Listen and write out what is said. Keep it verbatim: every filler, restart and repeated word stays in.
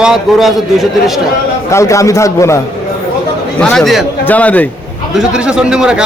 গরু আছে দুইশো তিরিশটা। কালকে আমি থাকবো না। জানাই দিয়েন। জানা দেই। দুশো তিরিশটা চন্ডিমুড়া।